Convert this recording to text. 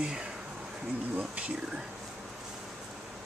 Hang you up here.